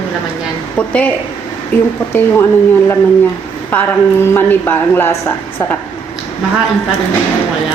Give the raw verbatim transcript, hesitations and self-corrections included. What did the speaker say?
Yung laman yan. Puti. Yung puti yung ano niya, laman niya. Parang mani ba ang lasa. Sarap. Makain pa rin yung wala.